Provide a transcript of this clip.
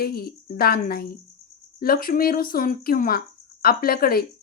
ही दान नाही. लक्ष्मी रुसून किंवा आपल्याकडे.